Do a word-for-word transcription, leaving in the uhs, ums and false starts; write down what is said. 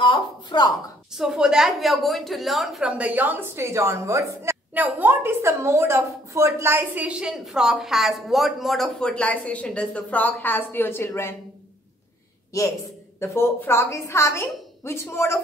Of frog. So for that we are going to learn from the young stage onwards. Now, what is the mode of fertilization frog has? What mode of fertilization does the frog has, dear children? Yes, the frog is having which mode of